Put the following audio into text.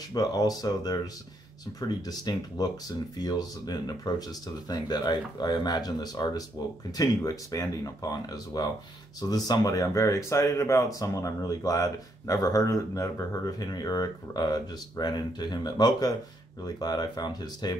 But also there's some pretty distinct looks and feels and approaches to the thing that I imagine this artist will continue expanding upon as well. So this is somebody I'm very excited about, someone I'm really glad, never heard of Henry Urich, just ran into him at MoCA. Really glad I found his table.